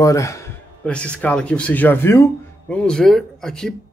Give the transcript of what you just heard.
Agora, para essa escala aqui você já viu. Vamos ver aqui.